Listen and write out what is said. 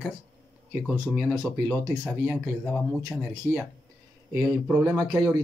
Que consumían el zopilote y sabían que les daba mucha energía. El problema que hay ahorita